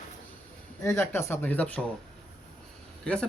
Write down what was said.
এই যে একটা আছে আপনার হিজাব সহ, ঠিক আছে?